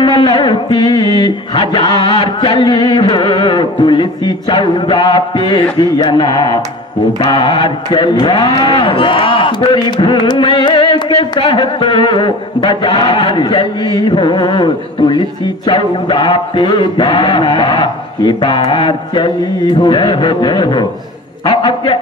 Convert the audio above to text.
मनौती हजार चली हो, तुलसी चौरा पे दियना वो बार चली। वाह वाह। गोरी घूमे के सहतो बाजार चली हो, तुलसी चौरा पे दियना के बार चली हो। जय हो, जय हो। अब।